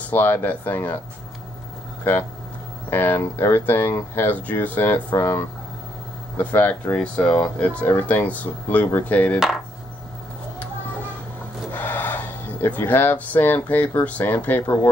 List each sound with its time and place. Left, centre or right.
0.0 s speech: left
2.1 s speech: left
4.4 s speech: left
7.0 s speech: centre
7.8 s speech: left
11.7 s speech: left